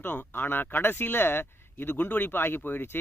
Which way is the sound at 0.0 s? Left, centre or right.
Left.